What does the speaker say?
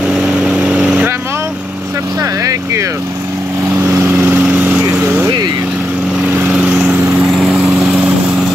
Can I mow? Step aside. Thank you. Jeez Louise.